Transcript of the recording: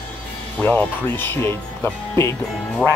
We all appreciate the big